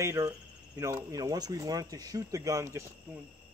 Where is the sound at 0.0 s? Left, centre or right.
Centre.